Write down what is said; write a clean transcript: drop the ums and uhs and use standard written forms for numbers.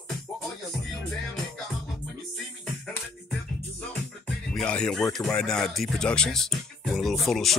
We out here working right now at D Productions, doing a little photo shoot.